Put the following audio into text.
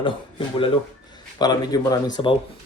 Ano, yung bulalo. Para medyo maraming sabaw.